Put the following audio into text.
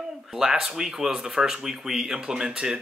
Last week was the first week we implemented